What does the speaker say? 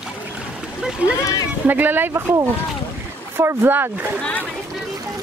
Nagla-live ako for vlog.